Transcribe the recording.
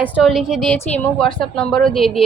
প্রাইসটাও লিখে দিয়েছি, ইমো হোয়াটসঅ্যাপ নাম্বারও দিয়ে দিয়েছি।